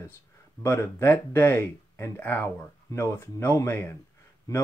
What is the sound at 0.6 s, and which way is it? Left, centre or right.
Speech, left.